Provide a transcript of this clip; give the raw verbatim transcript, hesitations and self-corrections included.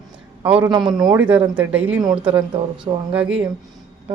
ಅವರು ನಮ್ಮನ್ನು ನೋಡಿದಾರಂತೆ, ಡೈಲಿ ನೋಡ್ತಾರಂತೆ ಅವರು. ಸೊ ಹಾಗಾಗಿ.